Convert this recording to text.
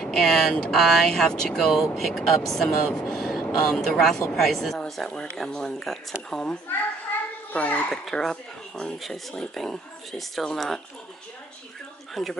And I have to go pick up some of the raffle prizes. I was at work. Emmalyn got sent home. Brian picked her up when she's sleeping. She's still not 100%.